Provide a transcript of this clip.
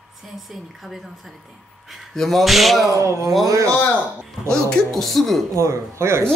先生に壁ドンされてん。いや、漫画やん。漫画やん。あ、でも結構すぐ。はい、早い。